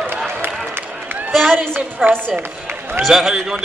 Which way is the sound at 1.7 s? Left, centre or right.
Right.